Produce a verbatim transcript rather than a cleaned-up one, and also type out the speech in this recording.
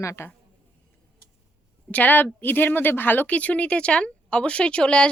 যারা ঈদের মধ্যে ভালো কিছু নিতে চান অবশ্যই চলে আসবেন।